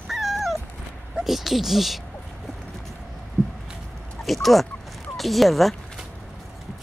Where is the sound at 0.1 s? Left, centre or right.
Centre.